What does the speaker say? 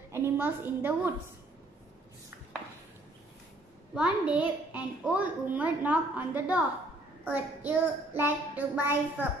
Animals in the woods. One day, an old woman knocked on the door. Would you like to buy some